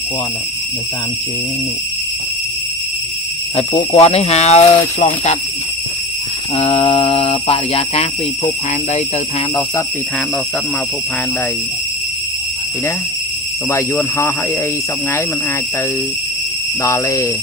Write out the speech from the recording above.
គាត់នៅតាមជើងនោះហើយពួកគាត់នេះហើរឆ្លងកាត់បរិយាកាសពីភពផែនដីទៅឋានដុសិតពីឋានដុសិតមកភពផែនដីឃើញទេ។ សម្បីយន្តហោះអីសប្ងៃមិនអាចទៅដល់ទេ។